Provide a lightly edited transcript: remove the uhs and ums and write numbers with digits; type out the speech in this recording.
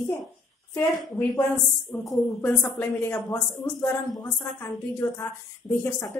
ठीक है। फिर वेपन्स, उनको वेपन सप्लाई मिलेगा। बहुत उस दौरान बहुत सारा कंट्री जो था, they have started.